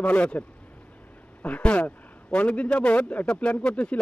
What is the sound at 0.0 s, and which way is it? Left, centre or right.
Speech, left.